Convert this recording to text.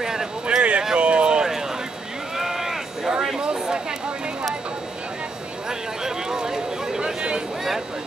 There you go. All right, Moses, I can't do anymore.